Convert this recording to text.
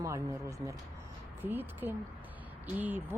Нормальний розмір квітки. І